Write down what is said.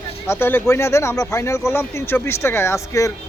আর তাহলে গয়না দেন, আমরা ফাইনাল করলাম 320 টাকায় আজকের।